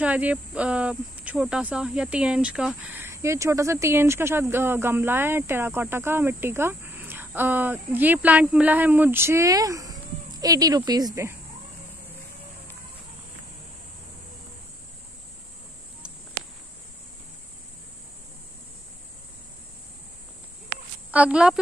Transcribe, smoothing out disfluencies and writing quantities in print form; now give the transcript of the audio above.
शायद ये छोटा सा या 3 इंच का, ये छोटा सा 3 इंच का शायद गमला है टेराकोटा का, मिट्टी का। ये प्लांट मिला है मुझे 80 रुपीज़ में। अगला।